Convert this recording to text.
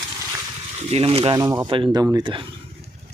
Hindi naman gaano makapal yung damo nito.